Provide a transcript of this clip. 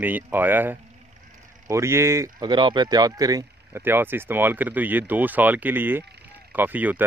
में आया है। और ये अगर आप एहतियात करें, एहतियात से इस्तेमाल करें तो ये 2 साल के लिए काफ़ी होता है।